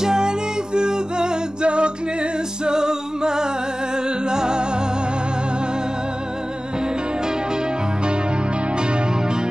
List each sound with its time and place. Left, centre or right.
0.0 s music: right
2.6 s a capella: right
4.3 s music: right